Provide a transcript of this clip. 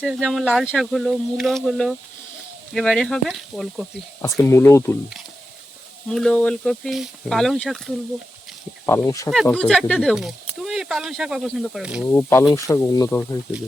যেমন লাল শাক হলো, মূলো হলো, এবারে হবে ওলকপি। আজকে মূলোও তুলবো। মূলো, ওলকপি, পালং শাক তুলবো। পালং শাক দু চারটে দেবো। তুমি পালং শাক অপছন্দ করো? ও পালং শাক অন্য তরকারিতে।